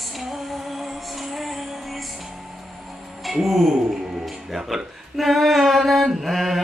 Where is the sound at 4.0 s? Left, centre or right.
Centre.